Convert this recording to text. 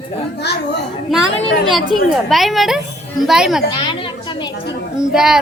ನಾನು ನೀನು ಮ್ಯಾಚಿಂಗ್. ಬಾಯ್ ಮಾಡು, ಬಾಯ್ ಮಾಡು.